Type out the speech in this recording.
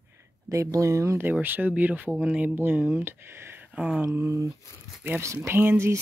They bloomed. They were so beautiful when they bloomed. We have some pansies.